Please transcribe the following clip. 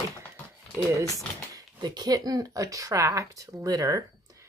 is the Kitten Attract litter.